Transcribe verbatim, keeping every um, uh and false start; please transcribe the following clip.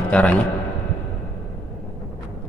Caranya.